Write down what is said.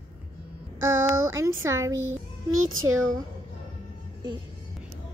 Oh, I'm sorry. Me too.